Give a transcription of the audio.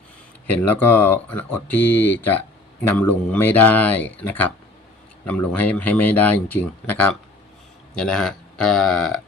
เห็นแล้วก็อดที่จะนำลงไม่ได้นะครับ นำลงให้ไม่ได้จริงๆนะครับ เนี่ยนะฮะถ้า